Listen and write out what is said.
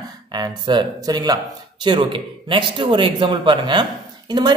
Answer. சரிங்களா? சரி, okay. Next ஒரு எக்ஸாம்பிள் பாருங்க. இந்த மாதிரி.